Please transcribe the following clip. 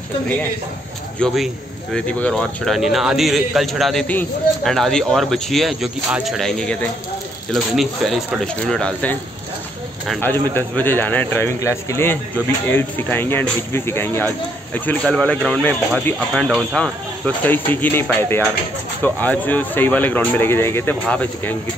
चल रही है जो भी रेती वगैरह और चढ़ानी है ना, आधी कल चढ़ा दी थी एंड आधी और बची है जो कि आज चढ़ाएंगे कहते हैं। चलो कोई नहीं, पहले इसको डस्टबिन में डालते हैं। एंड आज हमें 10 बजे जाना है ड्राइविंग क्लास के लिए, जो भी 8 सिखाएंगे एंड हिच भी सिखाएंगे आज। एक्चुअली कल वाले ग्राउंड में बहुत ही up and down था तो सही सीख ही नहीं पाए थे यार, तो आज सही वाले ग्राउंड में लेके जाएंगे थे, वहाँ पे सिखाएंगे।